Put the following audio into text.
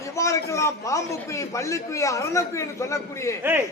இவ்வாறுக்கெல்லாம் பாம்புக்கு பள்ளிக்கு அரணக்கு என்று சொல்லக்கூடிய.